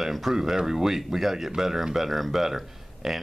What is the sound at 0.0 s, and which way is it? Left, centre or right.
Speech, centre.